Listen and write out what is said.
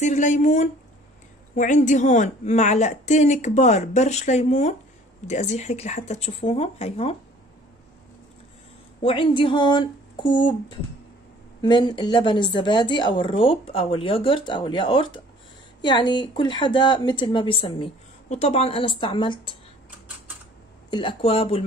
ليمون، وعندي هون معلقتين كبار برش ليمون، بدي ازيح هيك لحتى تشوفوهم، هي هون. وعندي هون كوب من اللبن الزبادي أو الروب أو اليوغرت أو الياقورت، يعني كل حدا مثل ما بيسميه. وطبعا أنا استعملت الاكواب.